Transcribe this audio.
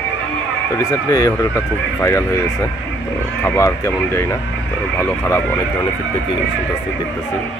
তো রিসেন্টলি এই হোটেলটা খুব ভাইরাল হয়ে গেছে। তো খাবার কেমন যায় না, তো ভালো খারাপ অনেক ধরনের ফিডব্যাকই শুনতেছি, দেখতেছি।